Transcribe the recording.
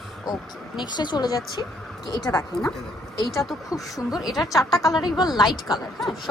ওকে, নেক্সটে চলে যাচ্ছি। এটা দেখাই না, এইটা তো খুব সুন্দর। এটার চারটা কালার এবার লাইট কালার, হ্যাঁ।